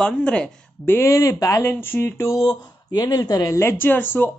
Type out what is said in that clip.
ಬಂದರೆ ಬೇರೆ balance sheet, ಏನು ಹೇಳ್ತಾರೆ, ಲೆಜರ್ಸು.